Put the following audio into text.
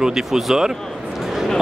Difuzor.